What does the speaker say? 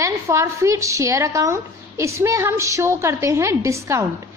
Then forfeit share account, इसमें हम show करते हैं डिस्काउंट।